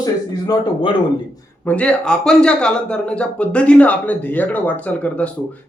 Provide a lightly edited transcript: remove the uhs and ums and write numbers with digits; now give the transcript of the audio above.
Is not a word only. म्हणजे आपण ज्या कालांतरानं, ज्या पद्धतीनं आपल्या ध्येयाकडे वाटचाल करत असतो.